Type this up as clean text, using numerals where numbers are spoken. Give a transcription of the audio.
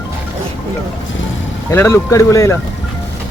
എല്ലാരുടെ ലുക്ക് അടിപൊളിയായില്ല.